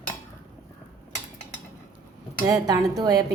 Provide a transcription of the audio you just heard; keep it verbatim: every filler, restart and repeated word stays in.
ഇത് തണുത്ത് പോയാൽ.